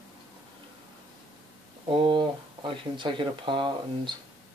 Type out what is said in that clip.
Or I can take it apart and